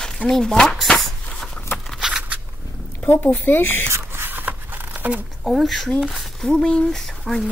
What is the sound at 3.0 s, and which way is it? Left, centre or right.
Speech, left.